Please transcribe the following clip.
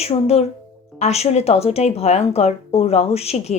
সুন্দর আসলে ততটাই ভয়ঙ্কর ও রহস্যে ঘেরা।